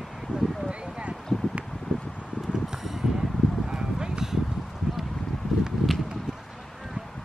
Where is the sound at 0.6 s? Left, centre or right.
Right.